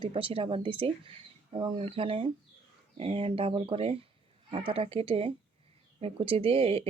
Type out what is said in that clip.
দুই পাশে রাবার দিছি এবং এখানে ডাবল করে হাতাটা কেটে কুচি দিয়ে।